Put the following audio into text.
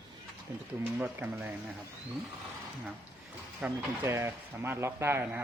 เป็นประตูมุ้งลวดกันแมลงนะครับนี่ นะครับ ก็มีกุญแจสามารถล็อกได้นะครับ